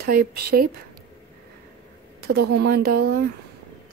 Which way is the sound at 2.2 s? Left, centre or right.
Right.